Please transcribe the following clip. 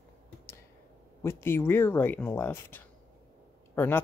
With the rear right and left, or not